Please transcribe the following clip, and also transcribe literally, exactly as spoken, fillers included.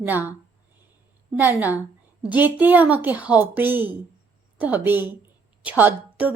না না না, যেতে আমাকে হবেই, তবে ছদ্ম।